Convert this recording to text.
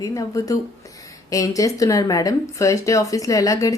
నవ్వుతూ. ఏం చేస్తున్నారు madam? First day ఆఫీస్లో ఎలా?